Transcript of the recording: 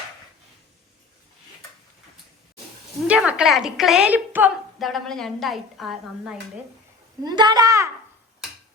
എന്റെ മക്കളെ അടുക്കളയിലിപ്പം ഇതവിടെ നമ്മൾ ഞണ്ടായി നന്നായിണ്ട്. എന്താടാ?